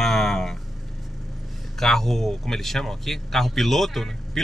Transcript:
Carro, como eles chamam aqui? Carro piloto, né?